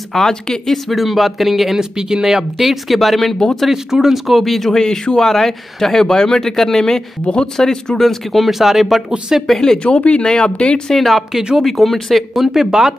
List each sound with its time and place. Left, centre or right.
0.1 s speech: centre
0.7 s speech: centre
1.8 s speech: centre
3.7 s speech: centre
9.6 s speech: centre
9.9 s speech: left
10.9 s speech: centre
12.5 s speech: centre